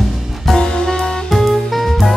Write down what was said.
(no speech)